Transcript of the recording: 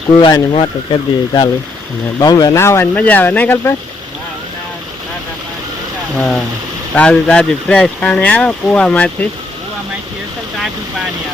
કુવાની motor કરી દઈએ ચાલુ અને બહુ નાહવાની મજા આવે નહીં કલ્પેશ? હા, તાજું તાજું ફ્રેશ પાણી આવે કુવામાંથી. કુવામાંથી અસલ તાજું પાણી.